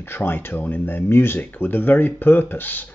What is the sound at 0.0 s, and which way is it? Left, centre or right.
Speech, left.